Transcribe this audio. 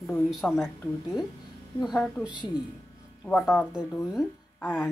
Doing some activities. You have to see what are they doing and.